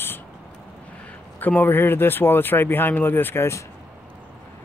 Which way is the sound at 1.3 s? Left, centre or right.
Left.